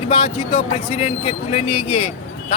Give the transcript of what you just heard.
নির্বাচিত প্রেসিডেন্টকে তুলে নিয়ে গিয়ে।